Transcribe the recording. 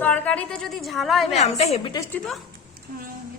তরকারিতে যদি ঝাল হয় ব্যাস। আমটা হেভি টেস্টি তো।